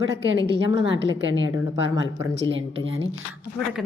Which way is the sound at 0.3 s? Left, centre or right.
Right.